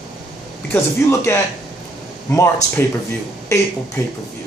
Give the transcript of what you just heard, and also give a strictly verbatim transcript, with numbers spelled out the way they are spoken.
Because if you look at March pay-per-view, April pay-per-view,